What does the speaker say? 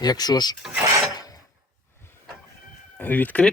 Якщо ж відкрити.